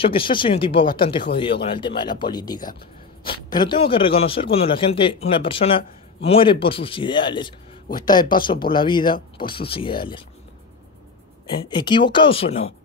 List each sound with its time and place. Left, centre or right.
0.0 s a man's voice: centre
11.7 s a man's voice: centre